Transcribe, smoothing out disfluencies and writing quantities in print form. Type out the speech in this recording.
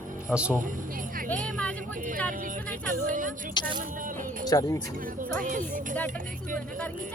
असो. ए, माझ्या फोनची चार्जिंग नाही चालू आहे ना, काय म्हणतात ते? चार्जिंग. सॉरी, data नाही सुरू आहे ना, कारण की.